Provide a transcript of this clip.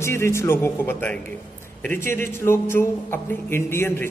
Richie rich लोगों को बताएंगे। रिची रिच लोग जो अपने इंडियन रिच।